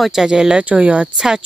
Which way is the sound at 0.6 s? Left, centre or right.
Right.